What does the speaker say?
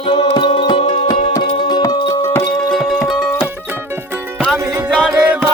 আমি যারে।